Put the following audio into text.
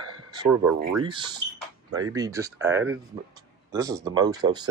Sort of a Reese, maybe just added. This is the most I've seen.